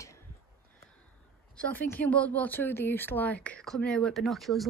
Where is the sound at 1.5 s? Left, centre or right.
Centre.